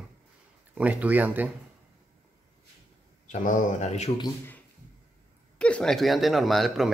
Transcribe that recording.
Un estudiante llamado Nariyuki, que es un estudiante normal, promedio.